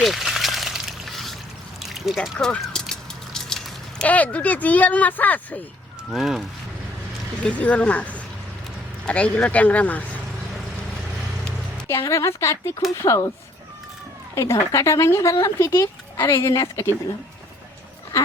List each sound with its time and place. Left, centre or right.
0.0 s a sound: centre
2.4 s speech: centre
2.9 s a sound: centre
4.0 s speech: centre
6.1 s speech: centre
7.4 s speech: centre
11.9 s speech: left
14.3 s speech: left